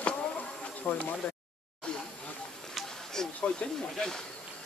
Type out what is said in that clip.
ឆយមកដែរឆយចេញ។